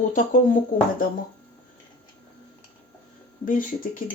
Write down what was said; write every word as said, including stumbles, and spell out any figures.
У таку муку ми дамо. Більші такі.